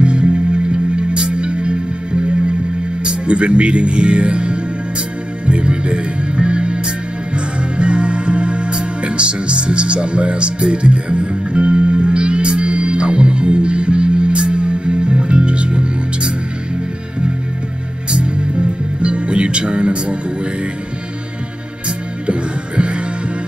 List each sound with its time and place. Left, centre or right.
0.0 s music: right
3.0 s speech: right
5.5 s music: right
18.1 s music: right
22.2 s music: right